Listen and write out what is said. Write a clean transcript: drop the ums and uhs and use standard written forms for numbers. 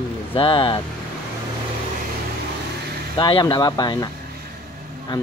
Zat. Itu ayam enggak apa-apa, enak.